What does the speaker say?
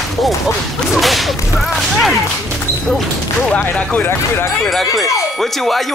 Oh, oh, oh, oh, oh, all right, I quit, I quit, I quit, I quit. What you, why you?